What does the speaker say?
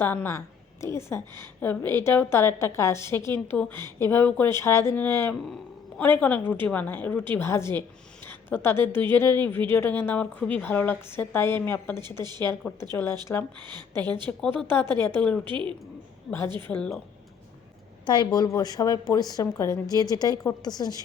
তা না, ঠিক আছে? এটাও তার একটা কাজ। সে কিন্তু এভাবে করে সারাদিনে অনেক অনেক রুটি বানায়, রুটি ভাজে। তো তাদের দুইজনেরই ভিডিওটা কিন্তু আমার খুবই ভালো লাগছে, তাই আমি আপনাদের সাথে শেয়ার করতে চলে আসলাম। দেখেন সে কত তাড়াতাড়ি এতগুলো রুটি ভাজে ফেললো। তাই বলবো সবাই পরিশ্রম করেন, যে যেটাই করতেছেন।